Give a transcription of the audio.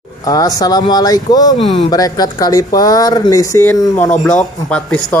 Assalamualaikum, bracket kaliper Nissin monoblok 4 piston.